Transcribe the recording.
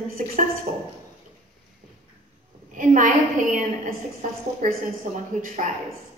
Successful? In my opinion, a successful person is someone who tries.